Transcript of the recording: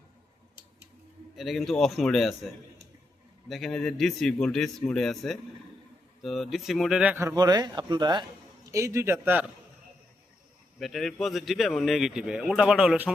এটা কিন্তু অফ মোডে আছে। দেখেন এই যে ডিসি ভোল্টেজ মোডে আছে। তো ডিসি মোডে রাখার পরে আপনারা এই দুইটা তার ব্যাটারির পজিটিভে এবং নেগেটিভে উল্টাপাল্টা হলে।